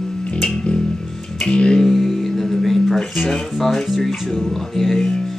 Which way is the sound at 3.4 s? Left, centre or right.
Centre.